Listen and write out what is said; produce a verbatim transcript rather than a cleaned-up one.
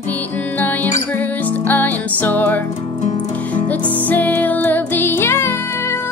Beaten, I am bruised, I am sore. The sail of the air.